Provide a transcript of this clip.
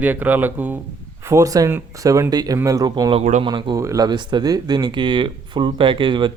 ఎకరాలకు 470 ml రూపంలో కూడా మనకు లభిస్తుంది. దీనికి ఫుల్ ప్యాకేజ్.